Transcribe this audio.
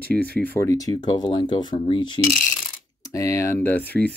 342 Kovalenko from Ricci, and